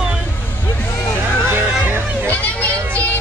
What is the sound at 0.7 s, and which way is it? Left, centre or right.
Vehicle, left.